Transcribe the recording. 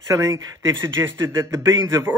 Selling, they've suggested that the beans of